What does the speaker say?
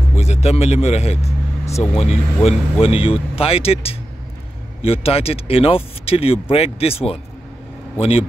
With a 10 millimeter head. So when you tight it, you tight it enough till you break this one. When you